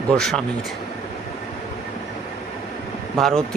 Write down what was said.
গোস্বামীর। ভারতীয়।